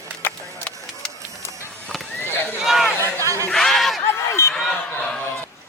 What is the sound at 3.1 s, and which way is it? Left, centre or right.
Speech, right.